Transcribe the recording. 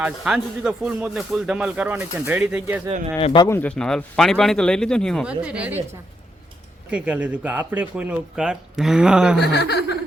આજ સાંજ સુધી તો ફૂલ મોજ ને ફૂલ ધમાલ કરવાની છે. રેડી થઈ ગયા છે ને ભાગું ને જશના. હાલ પાણી પાણી તો લઈ લીધું ને હું. બધું રેડી છે. નક્કી કરી લીધું કે આપણે કોઈનો ઉપકાર.